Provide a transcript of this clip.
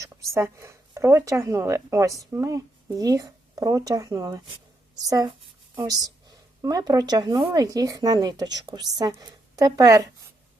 Все, протягнули. Ось ми їх протягнули. Все, ось. Ми протягнули їх на ниточку. Все. Тепер.